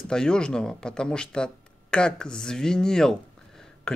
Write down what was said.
Таежного, потому что как звенел.